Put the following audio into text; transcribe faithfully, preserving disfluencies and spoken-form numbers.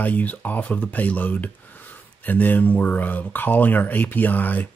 Values off of the payload, and then we're uh, calling our A P I.